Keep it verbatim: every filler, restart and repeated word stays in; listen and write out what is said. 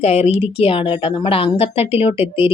കയറിയിരിക്കുകയാണ് കേട്ടോ. നമ്മുടെ അങ്കത്തട്ടിലോട്ട് എത്തിയിരിക്കുകയാണ്.